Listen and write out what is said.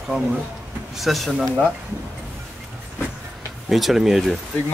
Come on. Session and that. What are you telling me, Adrian? Big.